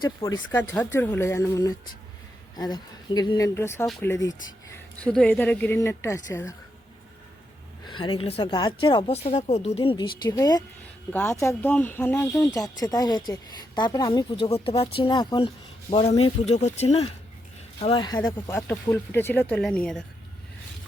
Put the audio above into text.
পরিষ্কার ঝরঝর হলো যেন মনে হচ্ছে। হ্যাঁ দেখো, গ্রিন নেটগুলো সব খুলে দিয়েছি, শুধু এই ধারে গ্রিন নেটটা আছে দেখো। আর এগুলো সব গাছের অবস্থা দেখো, দুদিন বৃষ্টি হয়ে গাছ একদম মানে একদম যাচ্ছে তাই হয়েছে। তারপরে আমি পুজো করতে পারছি না, এখন বড় মেয়ে পুজো করছে না। আবার হ্যাঁ দেখো, একটা ফুল ফুটেছিল, তুলে নিয়ে দেখো।